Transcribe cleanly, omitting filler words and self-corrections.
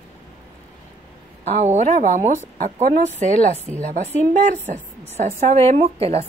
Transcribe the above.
Ahora vamos a conocer las sílabas inversas. Ya sabemos que las